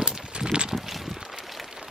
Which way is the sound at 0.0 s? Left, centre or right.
Centre.